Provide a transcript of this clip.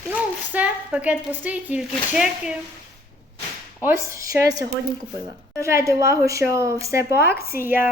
Ну, все, пакет пустий, тільки чеки. Ось що я сьогодні купила. Звертайте увагу, що все по акції. Я